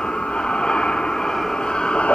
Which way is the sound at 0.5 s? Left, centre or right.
Left.